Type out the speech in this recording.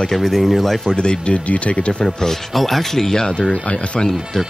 Like everything in your life, or do you take a different approach? Oh, actually, yeah. I find them they're